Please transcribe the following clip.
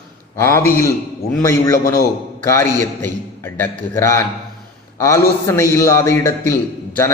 ஆவியில் உண்மையுள்ளவனோ காரியத்தை அடக்குகிறான். ஆலோசனை இல்லாத இடத்தில் ஜன